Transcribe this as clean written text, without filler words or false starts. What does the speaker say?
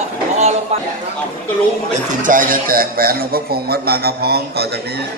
เดี๋ยวสินใจจะแจกแหวนหลวงพ่อคงวัดบางกระพร้อมต่อจากนี้